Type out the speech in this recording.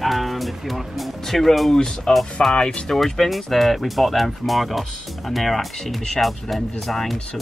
And if you want to come on, 2 rows of 5 storage bins. We bought them from Argos, and they're actually, the shelves were then designed so